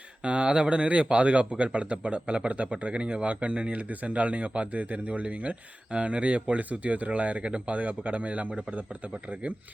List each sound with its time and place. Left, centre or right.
0.3 s speech: right